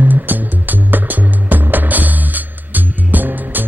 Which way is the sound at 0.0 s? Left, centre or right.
Right.